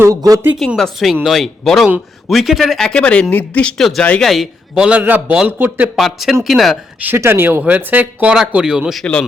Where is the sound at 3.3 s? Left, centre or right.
Left.